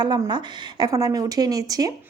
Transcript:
পারলাম না। এখন আমি উঠিয়ে নিচ্ছি।